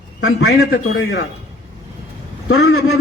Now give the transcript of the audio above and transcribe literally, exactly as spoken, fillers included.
தன் பயணத்தை தொடர்கிறார். தொடர்ந்த போது.